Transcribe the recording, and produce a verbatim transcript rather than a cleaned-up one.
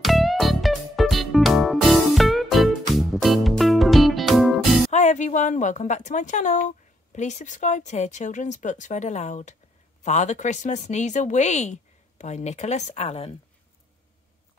Hi everyone, welcome back to my channel. Please subscribe to hear children's books read aloud. Father Christmas Needs a Wee by Nicholas Allen.